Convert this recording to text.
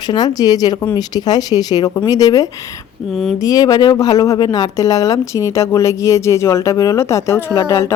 Optional, যে যেরকম মিষ্টি খায় সে সেই রকমই দেবে। দিয়ে এবারেও ভালোভাবে নাড়তে লাগলাম। চিনিটা গলে গিয়ে যে জলটা বেরোলো তাতেও ছোলার ডালটা।